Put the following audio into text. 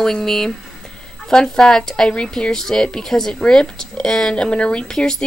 Me. Fun fact, I re-pierced it because it ripped, and I'm going to re-pierce the